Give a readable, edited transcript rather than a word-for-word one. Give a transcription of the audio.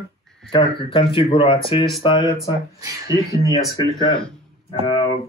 Как конфигурации ставятся. Их несколько.